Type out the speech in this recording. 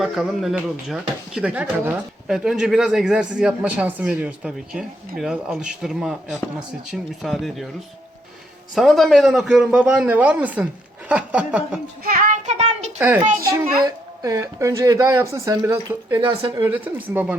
Bakalım neler olacak. 2 dakikada. Evet, önce biraz egzersiz yapma şansı veriyoruz tabii ki. Biraz alıştırma yapması için müsaade ediyoruz. Sana da meydan okuyorum babaanne, var mısın? He, arkadan bir Evet, şimdi önce Eda yapsın, sen biraz Ela sen öğretir misin babaanne?